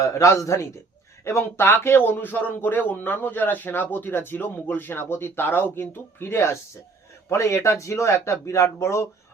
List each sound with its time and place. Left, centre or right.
0.0 s a man's voice: left